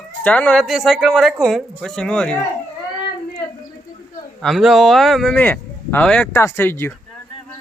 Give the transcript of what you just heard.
ચાનો હતી સાયકલમાં રાખ્યું હું, પછી નો રહ્યું. આમ જો હવે મમ્મી, હવે એક તાસ થઈ ગયું.